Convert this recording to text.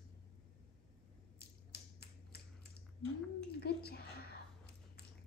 Good job.